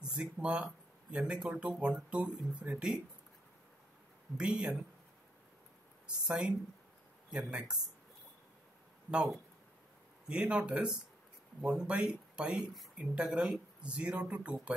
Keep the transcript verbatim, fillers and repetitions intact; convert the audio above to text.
Sigma n equal to one to infinity bn sin nx. Now a naught is one by pi integral zero to two pi.